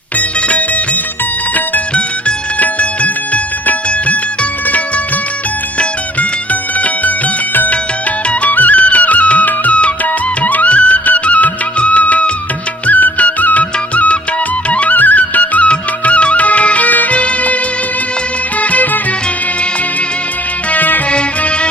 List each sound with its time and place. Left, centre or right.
0.2 s music: left
2.6 s music: left
5.8 s music: left
8.3 s music: left
15.7 s music: left
18.6 s music: left
20.7 s music: left
21.1 s music: left